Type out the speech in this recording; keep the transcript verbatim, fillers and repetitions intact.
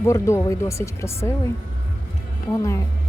Бордовий досить красивий. Вони.